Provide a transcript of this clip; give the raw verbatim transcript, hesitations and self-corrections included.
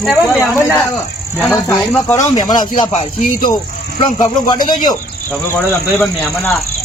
મહેમાન ના- મહેમાન સાઈડમાં કરો, મહેમાન આવશે તો પાછી તો પેલો ગબડો ગોડે તો જો. ખબર પડે તો પણ મહેમાન આ.